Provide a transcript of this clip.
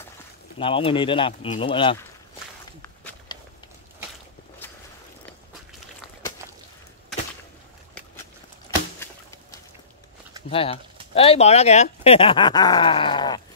Nam ống mini đó Nam. Ừ, đúng rồi Nam. Không thấy hả? Ê, bò ra kìa.